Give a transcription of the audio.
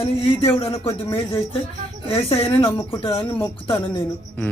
ఈ దేవుడు అని కొద్ది మేలు చేస్తే ఏసయ్యని నమ్ముకుంటానని మొక్కుతాను నేను.